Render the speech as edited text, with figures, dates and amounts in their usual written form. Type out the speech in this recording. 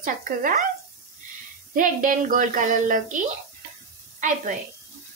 చక్కగా red and gold కలర్లోకి అయిపోయాయి.